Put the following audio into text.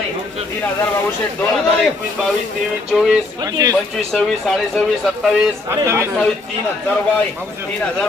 3000 बाबूशेठ, 2000, 21, 22, 23, 24, 25, 26, 26.5, 27, 28, 3000 रुपये, 3000.